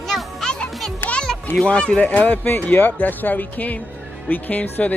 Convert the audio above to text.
No, elephant, the elephant. You want to see the elephant? Yep, that's why we came. We came so